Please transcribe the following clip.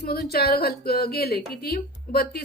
मधून 4 गेले किती? 32.